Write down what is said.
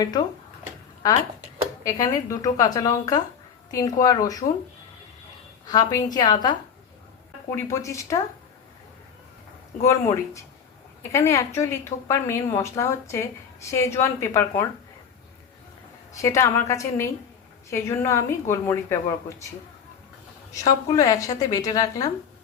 Tomato, আর এখানে দুটো কাঁচা লঙ্কা, 3 কোয়া রসুন, হাফ ইঞ্চি আদা, 20-25টা গোলমরিচ। এখানে অ্যাকচুয়ালি থুকপার মেন মশলা হচ্ছে শেজওয়ান পেপারকর্ন, সেটা আমার কাছে নেই, সেই জন্য আমি গোলমরিচ ব্যবহার করছি। সবগুলো একসাথে বেটে রাখলাম।